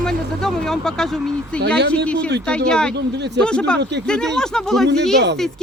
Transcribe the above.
Мене додому, я вам покажу, мені ці Та я не ящики ще буду йти до вас стоять. Додому дивитися, я піду до Дуже багато. Це не Тих людей, можна було кому не з'їсти. Дали.